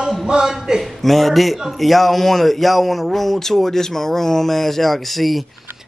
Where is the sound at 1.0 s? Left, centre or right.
Centre.